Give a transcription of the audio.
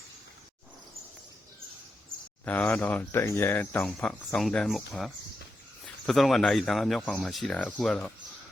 ဒါကတော့တိုက်ရဲ့တောင်ဖက်စောင်းတန်းမုတ်ပါ။စောစောကနိုင်တန်ကမြောက်ဖာမှာရှိတာအခုကတော့။